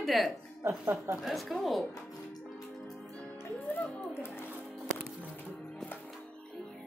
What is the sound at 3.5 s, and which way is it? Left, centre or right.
Music, left.